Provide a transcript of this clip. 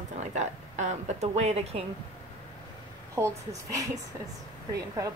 Something like that. But the way the king holds his face is pretty incredible.